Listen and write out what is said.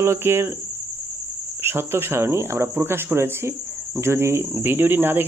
চলকের সত্যক সারণী আমরা প্রকাশ করেছি। যদি ভিডিওটি না দেখে